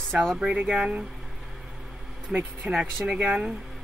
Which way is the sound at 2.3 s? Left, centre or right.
Right.